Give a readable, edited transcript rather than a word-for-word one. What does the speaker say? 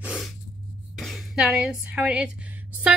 That is how it is. So